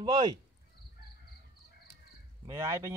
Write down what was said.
เว้ย ไม่ได้ไป